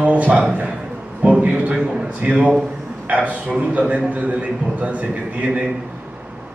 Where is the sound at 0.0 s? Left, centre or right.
Right.